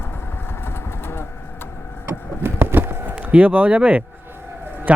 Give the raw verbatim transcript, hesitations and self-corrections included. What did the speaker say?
ইয়ে পাওয়া যাবে?